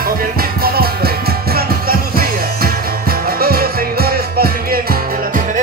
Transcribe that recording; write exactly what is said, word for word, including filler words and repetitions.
Con el mismo nombre, Santa Lucía. A todos los seguidores, paz y bien de las diferentes.